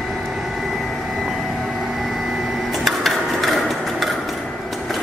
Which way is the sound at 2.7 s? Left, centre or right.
Centre.